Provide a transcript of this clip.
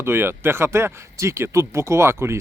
ТХТ, тільки тут бокова колісна.